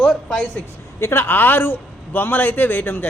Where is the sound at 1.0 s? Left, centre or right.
Left.